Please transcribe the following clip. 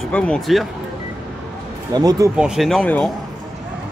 Je vais pas vous mentir, la moto penche énormément.